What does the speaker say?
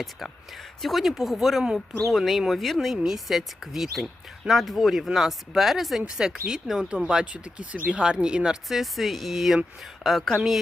Сьогодні поговоримо про неймовірний місяць квітень. На дворі в нас березень, все квітне, он там бачу такі собі гарні і нарциси, і камелії.